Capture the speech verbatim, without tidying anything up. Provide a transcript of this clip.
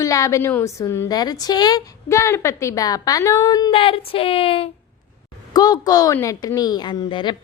ગુલાબનું સુંદર છે, ગણપતિ બાપાનો ઉંદર છે. કોકોનટની અંદર.